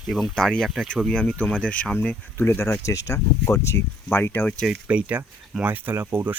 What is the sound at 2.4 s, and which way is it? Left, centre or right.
Speech, left.